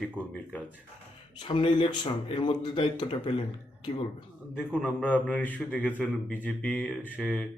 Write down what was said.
কর্মীর কাজ। সামনে ইলেকশন, এর মধ্যে দায়িত্বটা পেলেন, কি বলবেন? দেখুন, আপনারা নিশ্চয়ই দেখেছেন বিজেপি সে।